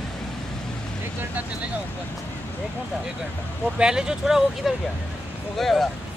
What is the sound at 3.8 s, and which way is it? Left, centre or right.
Speech, centre.